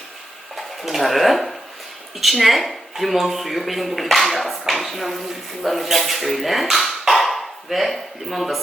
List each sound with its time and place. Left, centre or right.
0.5 s speech: centre
4.7 s dishes: centre
5.6 s speech: centre
7.1 s dog: centre